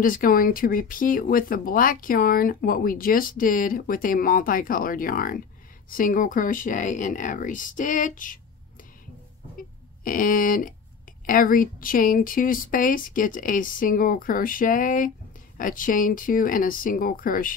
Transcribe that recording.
Just going to repeat with the black yarn what we just did with a multicolored yarn. Single crochet in every stitch, and every chain 2 space gets a single crochet, a chain 2, and a single crochet.